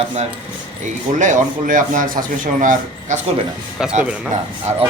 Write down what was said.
আপনার এই করলে, অন করলে আপনার সাসপেনশন আর কাজ করবে না। কাজ করবে না, না? আর।